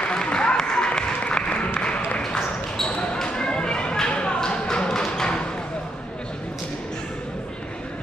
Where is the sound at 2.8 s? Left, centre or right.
Left.